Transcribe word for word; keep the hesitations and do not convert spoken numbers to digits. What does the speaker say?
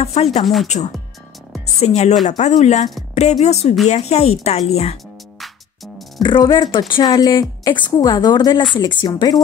Falta mucho, señaló Lapadula previo a su viaje a Italia. Roberto Chale, exjugador de la selección peruana.